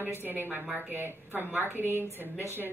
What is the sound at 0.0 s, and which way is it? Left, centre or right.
A woman's voice, right.